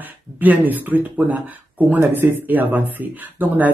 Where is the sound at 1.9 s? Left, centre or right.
Right.